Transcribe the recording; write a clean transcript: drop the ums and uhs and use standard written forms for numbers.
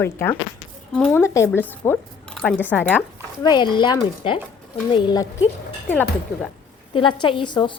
ഒഴിക്കാം. 3 table spoon പഞ്ചസാര. ഇവയെല്ലാം ഇട്ട് ഒന്ന് ഇളക്കി തിളപ്പിക്കുക. തിളച്ച ഈ സോസ്.